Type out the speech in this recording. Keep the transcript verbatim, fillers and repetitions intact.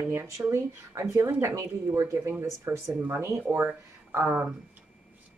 Financially, I'm feeling that maybe you were giving this person money, or um,